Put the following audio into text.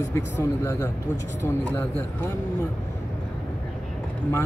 O'zbekistonliklarga, tojikistonliklarga hamma.